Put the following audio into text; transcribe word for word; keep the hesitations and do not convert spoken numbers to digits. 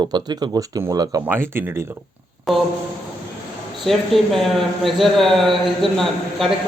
ಪತ್ರಿಕಾಗೋಷ್ಠಿ ಮೂಲಕ ಮಾಹಿತಿ ನೀಡಿದರು. ಸೇಫ್ಟಿ ಮೆಜರ್ ಇದನ್ನು ಕಾರ್ಯಕ್ರಮ.